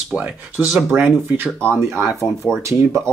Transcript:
Display. So this is a brand new feature on the iPhone 14, but